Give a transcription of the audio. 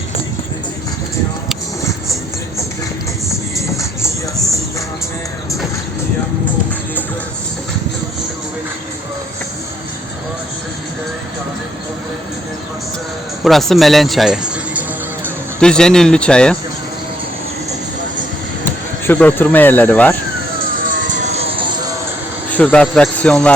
Burası Melen Çayı. Düzce'nin ünlü çayı. Şurada oturma yerleri var. Şurada atraksiyonlar.